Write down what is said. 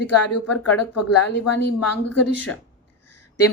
અધિકારીઓ પર કડક પગલાં લેવાની માંગ કરી છે.